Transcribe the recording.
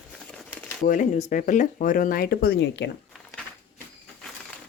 അതുപോലെ ന്യൂസ് പേപ്പറിൽ ഓരോന്നായിട്ട് പൊതിഞ്ഞ് വയ്ക്കണം.